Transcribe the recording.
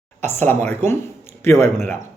আসসালামু আলাইকুম প্রিয় ভাই বোনেরা।